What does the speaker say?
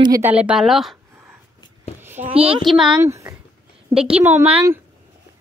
Hitale palo. Ye kimang. Deki momang.